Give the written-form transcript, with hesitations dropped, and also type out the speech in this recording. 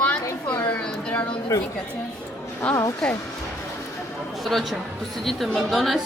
For there are all the tickets. Yeah. А, окей. Коротше, посидіти в Макдональдсі.